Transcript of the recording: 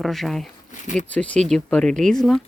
Врожай. Від сусідів перелізла.